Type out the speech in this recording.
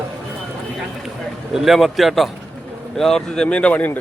വലിയ മത്തിയാട്ടോ. പിന്നെ കുറച്ച് ചെമ്മീന്റെ പണിയുണ്ട്.